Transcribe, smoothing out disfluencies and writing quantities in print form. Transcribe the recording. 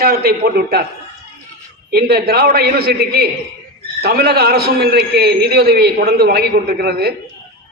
போட்டுவிட்டார். இந்த திராவிட யூனிவர்சிட்டிக்கு தமிழக அரசும் இன்றைக்கு நிதியுதவியை தொடர்ந்து வழங்கி கொண்டிருக்கிறது.